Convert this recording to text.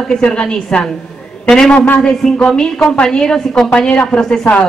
Que se organizan. Tenemos más de 5.000 compañeros y compañeras procesados.